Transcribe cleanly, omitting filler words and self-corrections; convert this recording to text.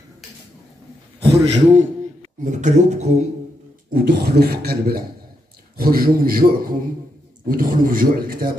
خرجوا من قلوبكم ودخلوا في قلبنا، خرجوا من جوعكم ودخلوا في جوع الكتاب.